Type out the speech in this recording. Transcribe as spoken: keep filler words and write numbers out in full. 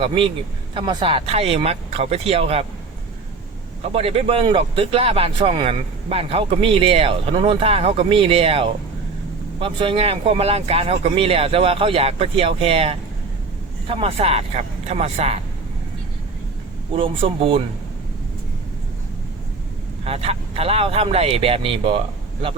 ก็มีธรรมศาสตร์ไทยมักเขาไปเที่ยวครับ เขาบ่ได้ไปเบิ่งดอกตึกล่าบ้านช่องนั่นบ้านเขาก็มีแล้วถนนหนทางเขาก็มีแล้ว ความสวยงามความอลังการเขาก็มีแล้ว แต่ว่าเขาอยากไปเที่ยวแค่ ธรรมศาสตร์ครับ ธรรมศาสตร์ อุดมสมบูรณ์ ถ้าถ้าถ้าลาวทำได้แบบนี้บ่รับ